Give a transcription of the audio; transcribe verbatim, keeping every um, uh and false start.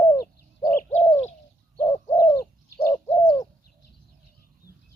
(no speech)